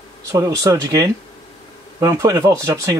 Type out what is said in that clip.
So a little surge again. When I'm putting the voltage up, seeing